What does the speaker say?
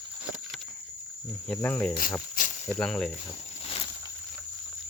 นี่เห็ดนางแหล่ครับ เห็ดรังแหล่ครับ